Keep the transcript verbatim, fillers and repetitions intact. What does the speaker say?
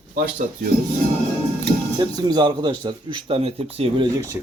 Başlatıyoruz. Tepsimizi arkadaşlar üç tane tepsiye bölecek şekilde.